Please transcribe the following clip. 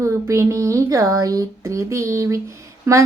రూపిణి గాయత్రి దేవి.